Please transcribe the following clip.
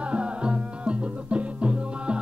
(no speech)